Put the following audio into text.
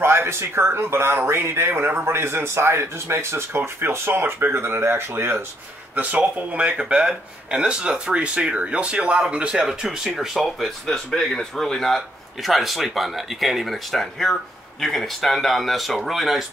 Privacy curtain, but on a rainy day when everybody is inside, it just makes this coach feel so much bigger than it actually is. The sofa will make a bed, and this is a three-seater. You'll see a lot of them just have a two-seater sofa. It's this big, and it's really not, you try to sleep on that. You can't even extend. Here, you can extend on this, so really nice.